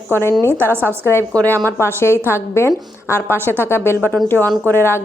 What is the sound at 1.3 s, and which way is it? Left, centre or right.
Speech, left.